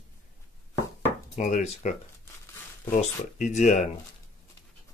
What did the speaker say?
Смотрите, как просто идеально.